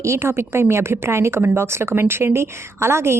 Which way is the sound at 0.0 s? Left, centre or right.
Right.